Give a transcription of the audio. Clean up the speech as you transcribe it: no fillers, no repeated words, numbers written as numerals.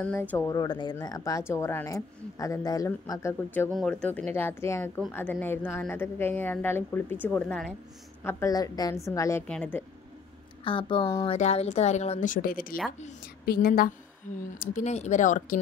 നിന്ന് ചോറ് കൊടുന്നിരുന്നു. അപ്പോൾ ആ ചോറാണ് അതെന്തായാലും മക്കൾക്ക് ഉച്ചക്കും കൊടുത്തു. പിന്നെ രാത്രി ഞങ്ങൾക്കും അതന്നെയായിരുന്നു. അങ്ങനെ അതൊക്കെ കഴിഞ്ഞ് രണ്ടാളെയും കുളിപ്പിച്ച് കൊടുന്നതാണ്. അപ്പോഴുള്ള ഡാൻസും കളിയൊക്കെയാണിത്. അപ്പോൾ രാവിലത്തെ കാര്യങ്ങളൊന്നും ഷൂട്ട് ചെയ്തിട്ടില്ല. പിന്നെന്താ, പിന്നെ ഇവരെ ഉറക്കി.